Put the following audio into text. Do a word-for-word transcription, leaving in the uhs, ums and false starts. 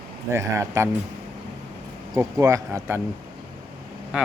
ได้ห้าตัน กว่าๆห้าตัน